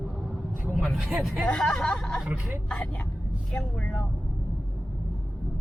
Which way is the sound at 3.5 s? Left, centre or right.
Left.